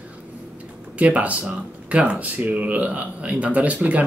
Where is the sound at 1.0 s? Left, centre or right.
Right.